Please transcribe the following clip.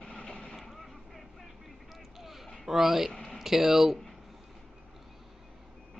Right, kill.